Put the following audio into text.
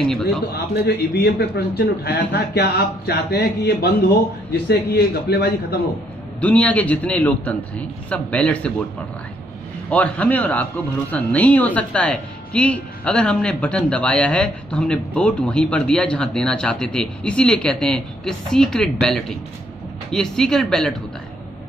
नहीं, तो आपने जो ईवीएम पे प्रश्न चिन्ह उठाया था, क्या आप चाहते हैं कि ये बंद हो जिससे कि ये घपलेबाजी खत्म हो? दुनिया के जितने लोकतंत्र हैं सब बैलेट से वोट पड़ रहा है और हमें और आपको भरोसा नहीं हो सकता है कि अगर हमने बटन दबाया है तो हमने वोट वहीं पर दिया जहां देना चाहते थे। इसीलिए कहते हैं कि सीक्रेट बैलेटिंग, ये सीक्रेट बैलेट होता है।